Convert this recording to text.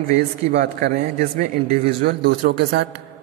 Veg की बात कर रहे हैं जिसमें इंडिविजुअल दूसरों के साथ।